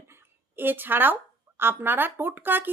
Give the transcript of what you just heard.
এছাড়াও আপনারা টোটকা।